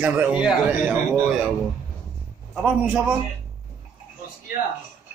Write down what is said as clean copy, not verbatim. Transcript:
Kan rek wong iki rek, ya Allah, ya Allah. Apa mung sapa? Boskia.